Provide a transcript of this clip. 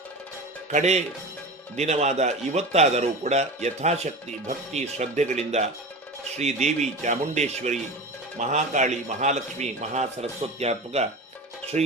ಕಡೆ ದಿನವಾದ ಇವತ್ತಾದರೂ ಕೂಡ ಯಥಾಶಕ್ತಿ ಭಕ್ತಿ ಶ್ರದ್ಧೆಗಳಿಂದ ಶ್ರೀದೇವಿ ಚಾಮುಂಡೇಶ್ವರಿ, ಮಹಾಕಾಳಿ, ಮಹಾಲಕ್ಷ್ಮಿ, ಮಹಾಸರಸ್ವತ್ಯಾತ್ಮಕ ಶ್ರೀ.